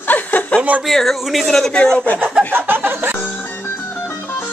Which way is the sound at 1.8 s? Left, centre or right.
Centre.